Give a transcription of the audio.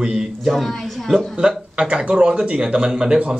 ยย่ำ ใช่ใช่ แล้วอากาศก็ร้อนก็จริงอ่ะแต่มันได้ความ